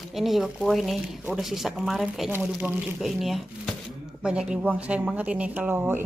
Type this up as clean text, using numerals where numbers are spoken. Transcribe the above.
Ini juga kue nih, udah sisa kemarin, kayaknya mau dibuang juga ini ya. Banyak dibuang, sayang banget ini kalau.